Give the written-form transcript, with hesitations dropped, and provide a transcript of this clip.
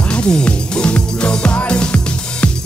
Body. Move your body.